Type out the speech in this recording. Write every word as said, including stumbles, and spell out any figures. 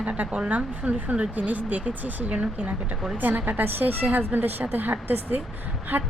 কেনাকাটা করলাম, সুন্দর সুন্দর জিনিস দেখেছি, সেজন্য কেনাকাটা করেছি। কেনাকাটা শেষে হাজব্যান্ডের সাথে হাঁটতেছি, হাঁটতে।